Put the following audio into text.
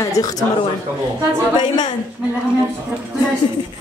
هذه أخت مروان بايمان.